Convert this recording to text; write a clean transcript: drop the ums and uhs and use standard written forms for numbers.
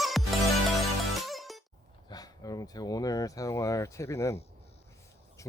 자, 여러분, 제가 오늘 사용할 채비는